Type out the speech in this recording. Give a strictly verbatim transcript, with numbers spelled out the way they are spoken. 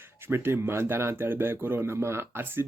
ಸ್ಮೃತಿ ಮಂಧಾನ ಅಂತ ಹೇಳ್ಬೇಕು. ನಮ್ಮ ಆರ್ ಸಿ.